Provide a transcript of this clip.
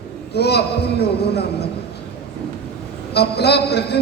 तो आपण निवडून आणला पाहिजे. आपला प्रतिनिधी.